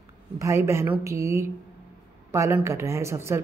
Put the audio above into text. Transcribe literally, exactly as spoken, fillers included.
भाई बहनों की पालन कर रहे हैं। इस अवसर।